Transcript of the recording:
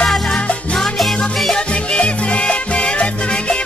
No niego que yo te quise, pero estuve equivocada.